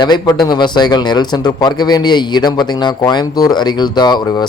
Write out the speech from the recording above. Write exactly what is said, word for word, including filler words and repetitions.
தேவைப்படும் விவசாயிகள் நேரில் சென்று பார்க்க வேண்டிய இடம் பார்த்தீங்கன்னா கோயம்புத்தூர் அருகில் தான் ஒரு.